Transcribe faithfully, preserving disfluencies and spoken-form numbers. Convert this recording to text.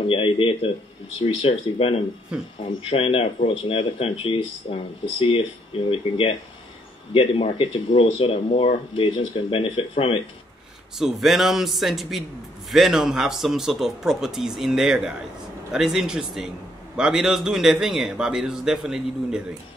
The idea to research the venom, hmm. um, trying that approach in other countries um, to see if you know we can get get the market to grow so that more Bajans can benefit from it. So venom, centipede venom have some sort of properties in there, guys. That is interesting. Barbados doing their thing here. Barbados is definitely doing their thing.